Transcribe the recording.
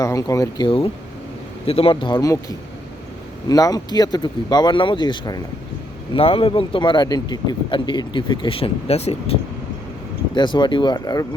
হংকংয়ের কেউ যে তোমার ধর্ম কী, নাম কি, এতটুকুই, বাবার নামও জিজ্ঞেস করে না, নাম এবং তোমার identification, that's it, that's what you are.